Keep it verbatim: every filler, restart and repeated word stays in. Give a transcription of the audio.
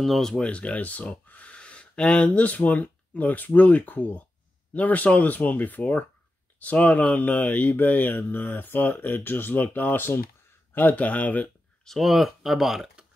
In those ways, guys. So, and this one looks really cool. Never saw this one before. Saw it on uh, eBay and uh, thought it just looked awesome. Had to have it. So uh, I bought it.